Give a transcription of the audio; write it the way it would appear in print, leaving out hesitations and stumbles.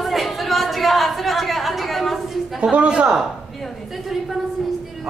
それは違う、あ、それは違う、あ、違います。ここのさ、それ取りっぱなしにしてる。